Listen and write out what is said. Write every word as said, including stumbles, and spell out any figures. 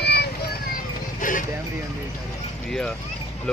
ڈیم ری آندی۔ جی ہاں۔